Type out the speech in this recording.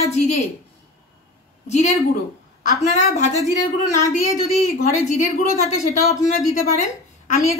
জিরের গুঁড়ো। আপনারা ভাজা জিরের গুঁড়ো না দিয়ে যদি ঘরে জিরের গুঁড়ো থাকে সেটাও আপনারা দিতে পারেন। আমি